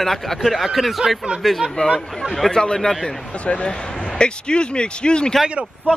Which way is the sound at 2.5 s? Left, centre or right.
Left.